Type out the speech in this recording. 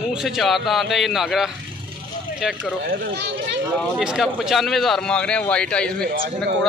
मुँह से चार दांत है ये नागरा, चेक करो। इसका 95,000 मांग रहे हैं, वाइट आइज में नकोड़ा।